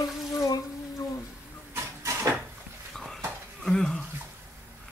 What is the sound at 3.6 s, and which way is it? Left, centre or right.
Bathtub, centre.